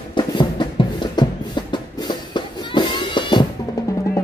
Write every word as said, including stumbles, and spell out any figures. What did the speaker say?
(no speech)